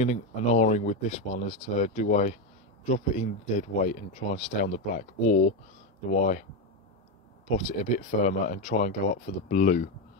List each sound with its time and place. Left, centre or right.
0.0 s speech: left
7.4 s speech: left